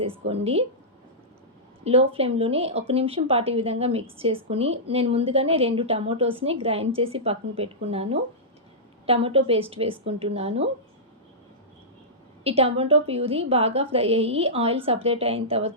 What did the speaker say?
వేసుకోండి. లో ఫ్లేమ్లోనే ఒక నిమిషం పాటు ఈ విధంగా మిక్స్ చేసుకుని, నేను ముందుగానే 2 టమాటోస్ని గ్రైండ్ చేసి పక్కన పెట్టుకున్నాను. టమాటో పేస్ట్ వేసుకుంటున్నాను. ఈ టమాటో ప్యూరీ బాగా ఫ్రై అయ్యి ఆయిల్ సపరేట్ అయ్యేంత వరకు.